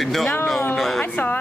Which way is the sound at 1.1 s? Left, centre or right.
Left.